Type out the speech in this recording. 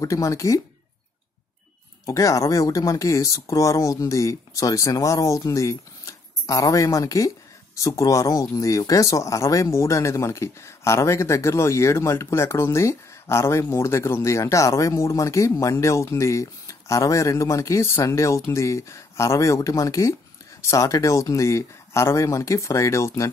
మనకి ఓకే 61 మనకి శుక్రవారం అవుతుంది, సారీ శనివారం అవుతుంది. 60 మనకి శుక్రవారం అవుతుంది. ఓకే, సో 63 అనేది మనకి 60కి దగ్గరలో 7 మల్టిపుల్ ఎక్కడ ఉంది? 63 దగ్గర ఉంది. అంటే 63 మనకి మండే అవుతుంది, 62 మనకి సండే అవుతుంది, 61 మనకి సాటర్డే అవుతుంది, 60 మనకి ఫ్రైడే అవుతుంది. అంటే